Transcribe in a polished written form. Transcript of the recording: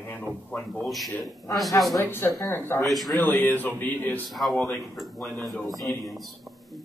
Handle plain bullshit in the On how system, rich their parents are. Which really is how well they can blend into obedience.